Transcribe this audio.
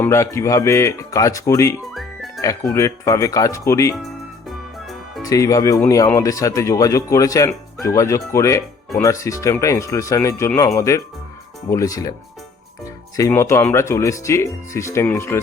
আমরা কিভাবে কাজ করি, অ্যাকুরেটভাবে কাজ করি, সেইভাবে উনি আমাদের সাথে যোগাযোগ করেছেন। যোগাযোগ করে ওনার সিস্টেমটা ইনস্টলেশনের জন্য আমাদের বলেছিলেন। সেই মতো আমরা চলে এসেছি সিস্টেম ইনস্টলেশন।